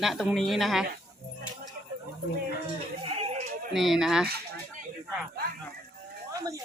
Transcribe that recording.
ณตรงนี้นะคะ นี่นะคะ